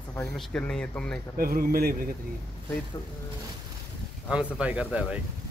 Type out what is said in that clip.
सफाई मुश्किल नहीं है, तुम नहीं करो। सही तो हम सफाई करता है भाई।